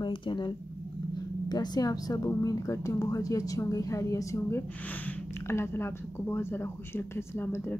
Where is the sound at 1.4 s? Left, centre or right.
Left.